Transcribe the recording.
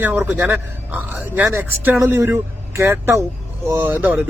ഞാൻ ഓർക്കും, ഞാൻ എക്സ്റ്റേണലി ഒരു കേട്ട എന്താ പറയുക,